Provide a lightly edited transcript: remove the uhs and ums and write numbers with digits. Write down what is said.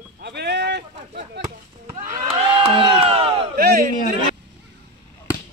அருமையான.